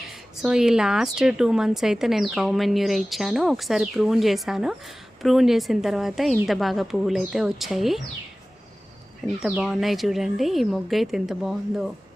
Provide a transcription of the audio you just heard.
So ఈ last 2 months అయితే నేను కౌ మెన్యూరే ఇచ్చాను. ఒకసారి ప్రూన్ చేశాను. ప్రూన్ చేసిన తర్వాత ఇంత బాగా పువ్వులు అయితే వచ్చాయి. ఎంత బాగున్నాయి చూడండి. ఈ మొగ్గ అయితే ఎంత బాగుందో.